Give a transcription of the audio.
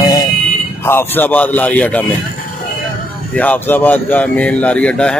हाफिजाबाद लारी अड्डा में, ये हाफिजाबाद का मेन लारी अड्डा है।